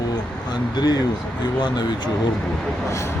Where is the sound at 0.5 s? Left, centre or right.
Left.